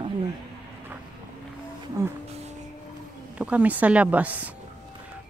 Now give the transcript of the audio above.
Ano. Ito kami sa labas.